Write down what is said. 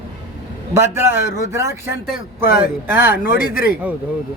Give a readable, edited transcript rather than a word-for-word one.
ಭದ್ರ ರುದ್ರಾಕ್ಷ ಅಂತ ನೋಡಿದ್ರಿ? ಹೌದು ಹೌದು.